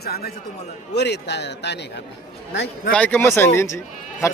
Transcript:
सांगायचं तुम्हाला. वर येत ताने का नाही. काय किंमत सांगली यांची?